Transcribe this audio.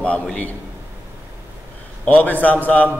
မာꩻမွေးလီ။ ပသမ်းသမ်း